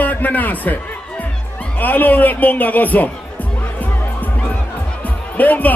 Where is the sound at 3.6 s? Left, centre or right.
Left.